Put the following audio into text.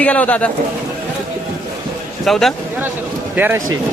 गेला होता दादा? 14, 1300.